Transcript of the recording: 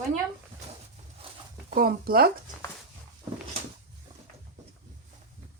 Комплект.